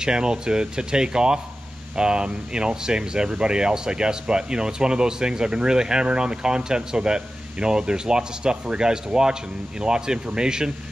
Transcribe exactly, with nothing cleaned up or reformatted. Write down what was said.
Channel to, to take off. Um, you know, same as everybody else, I guess. But, you know, it's one of those things. I've been really hammering on the content so that, you know, there's lots of stuff for you guys to watch and, you know, lots of information.